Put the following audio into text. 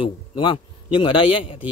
Đủ, đúng không? Nhưng ở đây ấy thì.